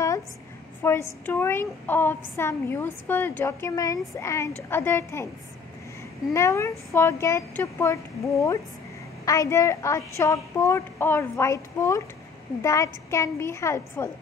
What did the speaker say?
For storing of some useful documents and other things. Never forget to put boards, either a chalkboard or whiteboard, that can be helpful.